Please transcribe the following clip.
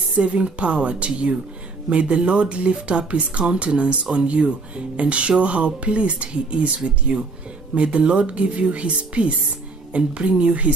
Saving power to you. May the Lord lift up his countenance on you and show how pleased he is with you. May the Lord give you his peace and bring you his